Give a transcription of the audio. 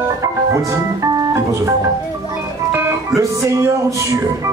Vous dit, dépose foi. Le Seigneur Dieu.